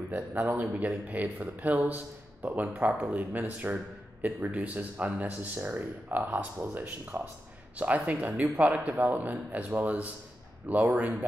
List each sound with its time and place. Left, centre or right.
0.1 s speech: right
1.0 s a man's voice: right